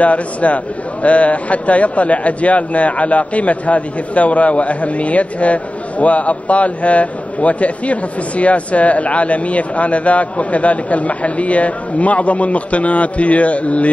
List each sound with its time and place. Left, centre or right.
0.0 s a man's voice: left